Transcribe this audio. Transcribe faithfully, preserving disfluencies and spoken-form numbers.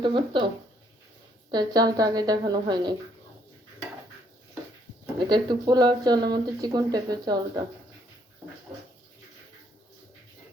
তো তাই চালটা আগে দেখানো হয়নি। এটা একটু পোলাও চালের মধ্যে চিকন টাইপের চালটা।